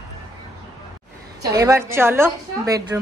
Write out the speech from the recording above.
এবার চলো বেডরুম।